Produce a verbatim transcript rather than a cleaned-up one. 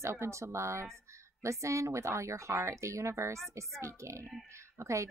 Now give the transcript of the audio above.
Open to love. Listen with all your heart. The universe is speaking. Okay.